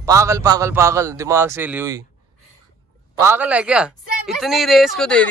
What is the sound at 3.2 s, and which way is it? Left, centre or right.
Speech, centre.